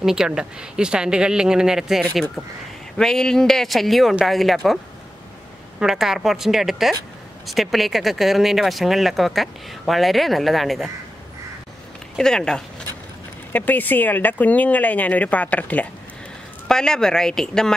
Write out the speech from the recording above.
എനിക്കുണ്ട്. ഈ സ്റ്റാൻഡുകളിൽ ഇങ്ങനെ നിരത്തി നിരത്തി വെക്കും. വെയിലിന്റെ ശല്യവും ഉണ്ടാകില്ല. അപ്പം നമ്മുടെ കാർപോർച്ചിന്റെ അടുത്ത് സ്റ്റെപ്പിലേക്കൊക്കെ കയറുന്നതിന്റെ വശങ്ങളിലൊക്കെ വെക്കാൻ വളരെ നല്ലതാണിത്. ഇത് കണ്ടോ, എപ്പിസികളുടെ കുഞ്ഞുങ്ങളെ ഞാനൊരു പാത്രത്തിൽ പല വെറൈറ്റി, ഇത്.